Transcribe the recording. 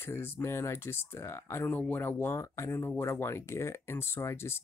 Because, man, I don't know what I want. I don't know what I want to get. And so I just